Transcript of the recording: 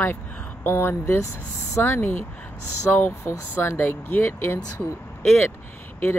On this sunny, soulful Sunday. Get into it. It